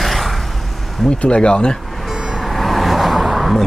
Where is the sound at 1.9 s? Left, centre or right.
Centre.